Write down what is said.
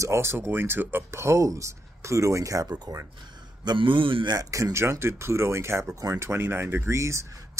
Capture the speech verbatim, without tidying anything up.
Also going to oppose Pluto in Capricorn. The moon that conjuncted Pluto in Capricorn twenty-nine degrees.